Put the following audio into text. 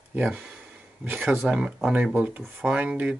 Yeah, because I'm unable to find it.